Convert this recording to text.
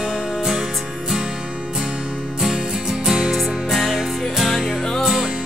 Doesn't matter if you're on your own.